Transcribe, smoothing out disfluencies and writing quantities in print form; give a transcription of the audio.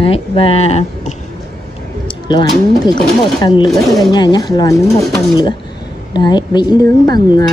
Đấy, và lò nướng thì cũng một tầng lửa thôi cả nhà nhé, lò nướng một tầng lửa. Đấy, vỉ nướng bằng.